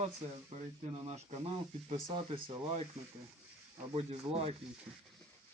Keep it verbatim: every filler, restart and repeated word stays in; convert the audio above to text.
Це перейти на наш канал, підписатися, лайкнути або дізлайкнути.